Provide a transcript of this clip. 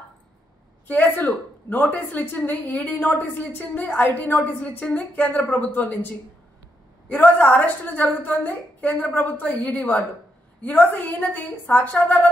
కేసులు నోటీసులు ఇచ్చింది, ఈడీ నోటీసులు ఇచ్చింది, IT నోటీసులు ఇచ్చింది కేంద్ర ప్రభుత్వం నుంచి. ఈరోజు అరెస్టులు జరుగుతుంది కేంద్ర ప్రభుత్వం, ఈడీ వాళ్ళు. ఈరోజు ఈయనది సాక్ష్యాధారాలు.